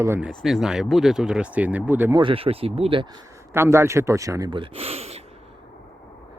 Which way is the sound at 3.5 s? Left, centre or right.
Centre.